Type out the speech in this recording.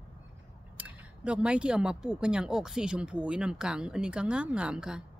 ดอกไม้ที่เอามาปลูกก็ยังออกสีชมพูอยู่นำกลาง อันนี้ก็งามๆ ค่ะ